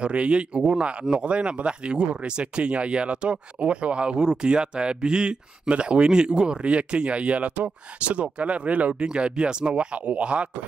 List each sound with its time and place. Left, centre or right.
0.0 s speech: right
9.0 s speech: right